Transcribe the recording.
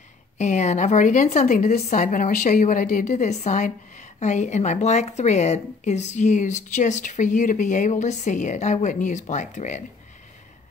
And I've already done something to this side, but I want to show you what I did to this side. And my black thread is used just for you to be able to see it. I wouldn't use black thread.